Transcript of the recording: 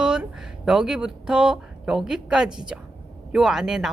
여기부터 여기까지죠. 요 안에.